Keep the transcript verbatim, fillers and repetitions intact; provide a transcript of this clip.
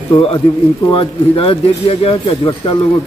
तो इनको आज हिदायत दे दिया गया है कि अधिवक्ता लोगों।